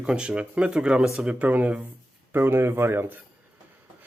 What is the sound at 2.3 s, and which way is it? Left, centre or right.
Speech, right.